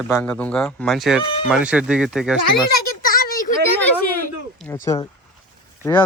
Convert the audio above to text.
বাঙ্গা দুঙ্গা মানুষের দিকে থেকে আসছে মাছ। আচ্ছা। রিয়া।